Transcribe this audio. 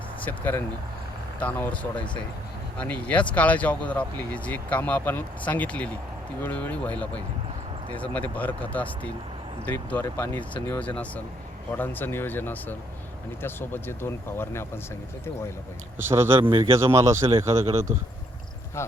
शेतकऱ्यांनी तानावर सोडायचं आहे आणि याच काळाच्या अगोदर आपली ही जी कामं आपण सांगितलेली ती वेळोवेळी व्हायला पाहिजे. त्याच्यामध्ये भर खतं असतील, ड्रीपद्वारे पाणीचं नियोजन असेल, खोडांचं नियोजन असेल आणि त्यासोबत जे दोन फवारण्या आपण सांगितले ते व्हायला पाहिजे. सर, जर मिरग्याचा माल असेल एखाद्याकडे तर? हां.